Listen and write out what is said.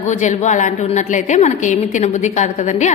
జలుబు అలాంటివి ఉన్నట్లయితే మనకి ఏమి తినబుద్ధి కాదు కదండి.